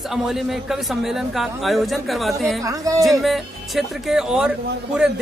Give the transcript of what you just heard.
अमौली में कवि सम्मेलन का आयोजन करवाते हैं, जिनमें क्षेत्र के और पूरे